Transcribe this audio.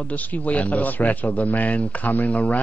De ce qu'il voyait à And the travers la threat of the man coming around.